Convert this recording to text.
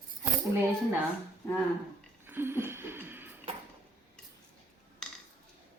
ఇలా వేసిందా? ఆ.